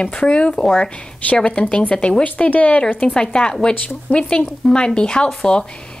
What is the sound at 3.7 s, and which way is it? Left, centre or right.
Speech, left.